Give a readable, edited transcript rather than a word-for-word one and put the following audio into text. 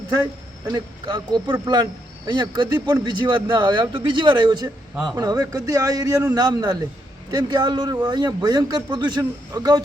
થાય અને આ કોપર પ્લાન્ટ અહીંયા કદી પણ બીજી વાર ના આવે. આમ તો બીજી વાર આવ્યો છે, પણ હવે કદી આ એરિયાનું નામ ના લે, કેમ કે આ અહીંયા ભયંકર પ્રદૂષણ અગાઉ.